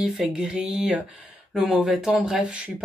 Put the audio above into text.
Il fait gris, le mauvais temps, bref, je suis pas.